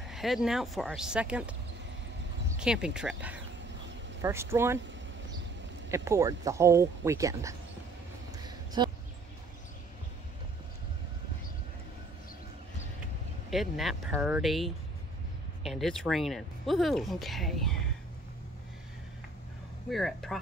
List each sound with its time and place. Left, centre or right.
0.0 s speech: centre
2.6 s speech: centre
5.9 s speech: centre
8.5 s a sound: centre
13.5 s speech: centre
19.9 s speech: centre